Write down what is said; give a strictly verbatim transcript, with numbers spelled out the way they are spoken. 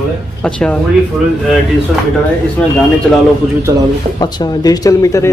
अच्छा, पूरी full digital meter है, इसमें गाने चला लो, कुछ भी चला लो। अच्छा, डिजिटल मीटर है।